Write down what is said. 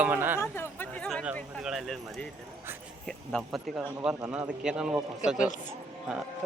ದಂಪತಿಗಳನ್ನು ಬರ್ತಾನ, ಅದಕ್ಕೆ ಏನು ಅನ್ಬೇಕು? ಹೊಸ ಹಾಂ.